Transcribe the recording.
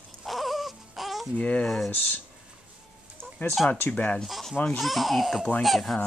Yes. That's not too bad. As long as you can eat the blanket, huh?